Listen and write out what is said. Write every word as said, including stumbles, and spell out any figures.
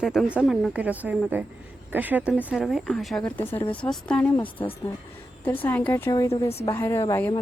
आहे तुमचं म्हणणं की रसोईमध्ये. कशा तुम्ही सर्व? आशा करते सर्व स्वस्त आणि मस्त असणार. तर सायंकाळच्या वेळी थोडीशी बाहेर बागेमध्ये.